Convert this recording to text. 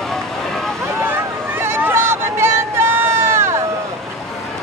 Good job, Amanda!